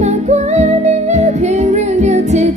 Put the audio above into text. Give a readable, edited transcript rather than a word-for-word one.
ากกว่านี้เพียงเรื่องเดียวที่